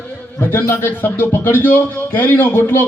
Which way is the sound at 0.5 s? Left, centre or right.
Left.